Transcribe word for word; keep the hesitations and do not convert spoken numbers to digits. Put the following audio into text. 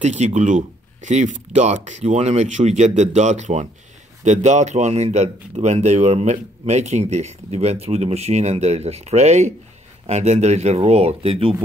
Sticky glue. See if dots, you wanna make sure you get the dots one. The dot one means that when they were ma- making this, they went through the machine and there is a spray, and then there is a roll. They do